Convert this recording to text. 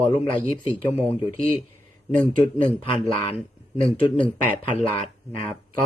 Volume ราย 24 ชั่วโมงอยู่ที่ 1.1 พันล้าน 1.18 พันล้านนะครับก็